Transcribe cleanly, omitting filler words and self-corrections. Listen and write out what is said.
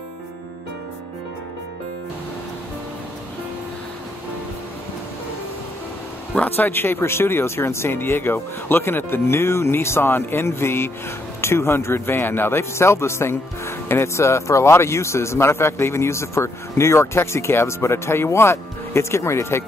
We're outside Schaefer Studios here in San Diego looking at the new Nissan NV200 van. Now, they sell this thing, and it's for a lot of uses. As a matter of fact, they even use it for New York taxi cabs, but I tell you what, it's getting ready to take